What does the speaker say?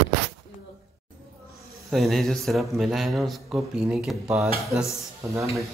तो इन्हें जो सिरप मिला है ना, उसको पीने के बाद 10-15 मिनट।